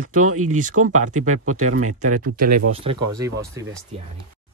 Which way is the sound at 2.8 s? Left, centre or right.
Centre.